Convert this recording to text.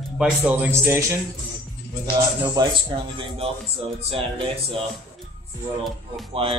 Bike building station with no bikes currently being built, so it's Saturday, so it's a little quiet.